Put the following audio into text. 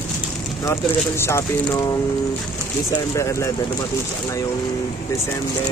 Na-order ko ito sa Shopee nung December 11. Dumating siya ngayong December.